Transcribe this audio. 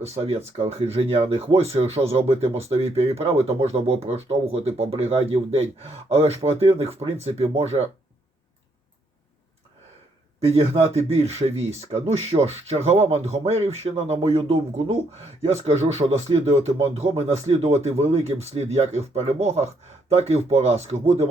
Совєтських інженерних військ. Якщо зробити мостові переправи, то можна було проштовхувати по бригаді в день. Але ж противник, в принципі, може підігнати більше війська. Ну що ж, чергова Монтгомерівщина, на мою думку. Ну, я скажу, що наслідувати Монтгомері, наслідувати великим слід як і в перемогах, так і в поразках. Будемо.